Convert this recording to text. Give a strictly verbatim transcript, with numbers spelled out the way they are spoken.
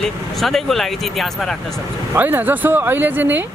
सधैँको लागि चाहिँ इतिहासमा राख्न सक्छौँ। होइन, जस्तो अहिले चाहिँ नि।